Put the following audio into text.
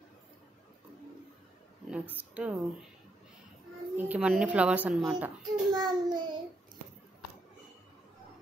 Next ఇంక ఇవన్నీ flowers అన్నమాట.